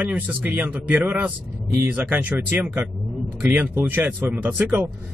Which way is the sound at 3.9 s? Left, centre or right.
Right.